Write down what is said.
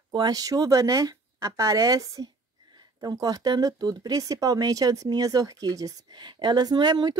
Com a chuva, né? Aparece. Estão cortando tudo, principalmente as minhas orquídeas. Elas não é muito